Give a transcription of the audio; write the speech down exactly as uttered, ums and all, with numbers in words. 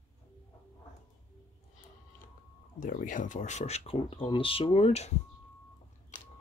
There we have our first coat on the sword.